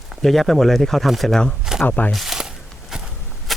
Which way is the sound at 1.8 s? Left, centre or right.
Left.